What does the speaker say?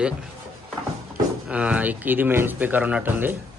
ఇది main speaker ఉన్నట్టుంది.